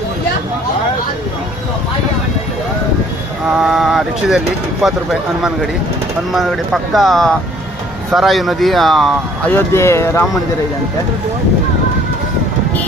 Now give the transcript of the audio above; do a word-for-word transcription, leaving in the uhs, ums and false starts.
ಆ, ರಿಕ್ಷಾದಲ್ಲಿ ಇಪ್ಪತ್ತು ರೂಪಾಯಿ ಹನುಮಾನ್ ಗಡಿ. ಹನುಮಾನ್ ಗಡಿ ಪಕ್ಕ ಸರಾಯು ನದಿ, ಆ, ಅಯೋಧ್ಯೆ ರಾಮ ಮಂದಿರ ಇದೆ ಅಂತೆ.